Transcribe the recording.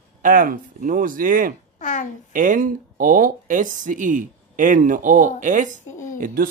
أنف. Nose إيه؟ أنف. NOSE، NOS. E. تدوس.